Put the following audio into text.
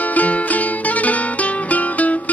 (no speech)